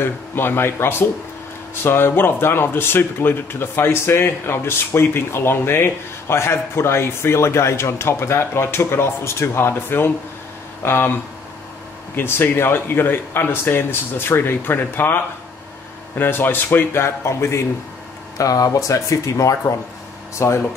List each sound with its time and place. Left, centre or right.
0.0 s speech: left
12.2 s speech: left
16.2 s speech: left
18.4 s speech: left